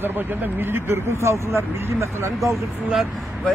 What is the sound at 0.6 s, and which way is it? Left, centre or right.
Speech, right.